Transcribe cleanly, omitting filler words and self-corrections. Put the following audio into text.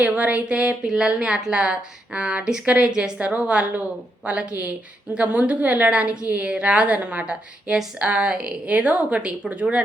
ఎవరైతే పిల్లల్ని అట్లా డిస్కరేజ్ చేస్తారో వాళ్ళకి ఇంకా ముందుకు వెళ్ళడానికి రాదనమాట. ఎస్, ఏదో ఒకటి ఇప్పుడు చూడండి.